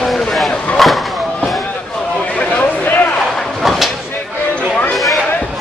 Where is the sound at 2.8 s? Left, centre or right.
Left.